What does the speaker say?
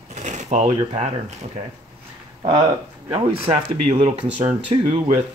Follow your pattern, okay? You always have to be a little concerned too with